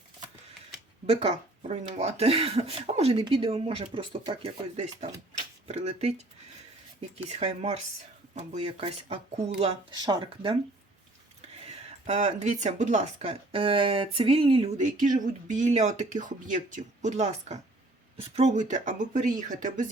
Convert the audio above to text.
БК руйнувати. А може, не піде, може, просто так якось десь там прилетить якийсь Хаймарс або якась акула, shark, да? Дивіться, будь ласка, цивільні люди, які живуть біля таких об'єктів, будь ласка, спробуйте або переїхати, або